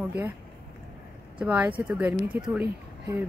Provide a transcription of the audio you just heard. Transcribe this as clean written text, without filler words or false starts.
हो गया। जब आए थे तो गर्मी थी थोड़ी, फिर।